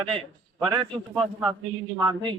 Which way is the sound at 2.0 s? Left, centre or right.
Centre.